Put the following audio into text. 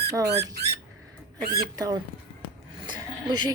Tamam, hadi git. Hadi git, tamam. Bu şekilde.